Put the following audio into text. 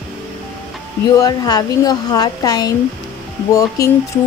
You are having a hard time working through.